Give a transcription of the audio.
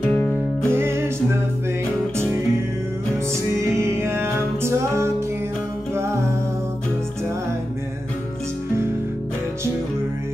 There's nothing to see. I'm talking about those diamonds, their jewelry.